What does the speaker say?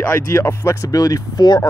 Idea of flexibility for our